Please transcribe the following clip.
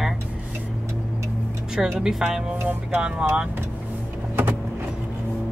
I'm sure they'll be fine. We won't be gone long.